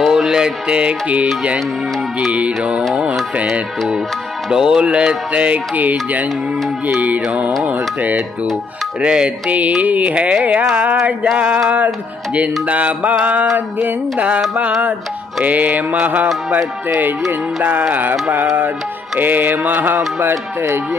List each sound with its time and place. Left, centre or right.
0.0 s mantra: centre
0.3 s music: centre
4.5 s music: centre; by 8.2 s right
9.0 s music: right
19.1 s music: right